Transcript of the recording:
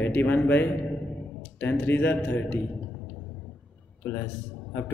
81 by 10 3 are 30 plus। अब।